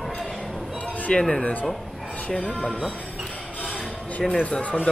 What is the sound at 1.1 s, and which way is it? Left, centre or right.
Speech, left.